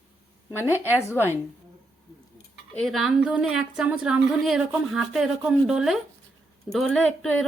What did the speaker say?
মানে অ্যাজওয়াইন। এই রাঁধুনি, এক চামচ রাঁধুনি এরকম হাতে এরকম ডলে ডলে একটু।